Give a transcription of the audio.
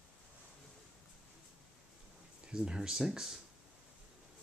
His and her sinks.